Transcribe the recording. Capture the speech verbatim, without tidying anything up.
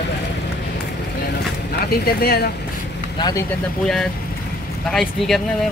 Ayan, oh. Naka-tinted na yan, oh. Naka-tinted na po yan. Naka-sticker na.